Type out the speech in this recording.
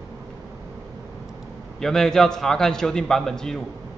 有没有叫查看修订版本记录？